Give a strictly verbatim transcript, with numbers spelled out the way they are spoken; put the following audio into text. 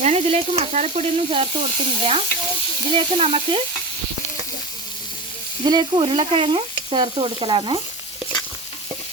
ഞാനിതിലേക്ക് മസാലപ്പൊടിയൊന്നും ചേർത്ത് കൊടുത്തിട്ടില്ല. ഇതിലേക്ക് നമുക്ക് ഇതിലേക്ക് ഉരുളക്കിഴങ്ങ് ചേർത്ത് കൊടുക്കലാണ്.